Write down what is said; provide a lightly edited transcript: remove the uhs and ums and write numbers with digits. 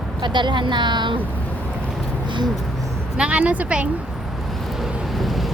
Padalhan ng ano sa Peng?